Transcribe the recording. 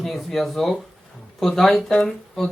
Зв'язок. Подайте.